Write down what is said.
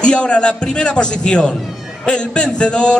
Y ahora la primera posición, el vencedor.